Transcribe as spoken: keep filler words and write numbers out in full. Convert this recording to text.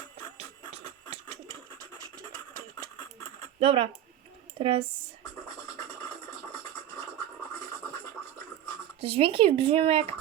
Dobra, teraz... Te dźwięki brzmią jak